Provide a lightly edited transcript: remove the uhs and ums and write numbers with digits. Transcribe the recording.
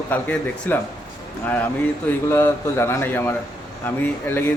কালকে দেখছিলাম, আর আমি তো এইগুলা তো জানা নাই আমার, আমি এর লাগি।